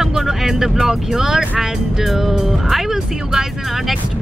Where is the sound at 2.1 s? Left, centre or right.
Centre.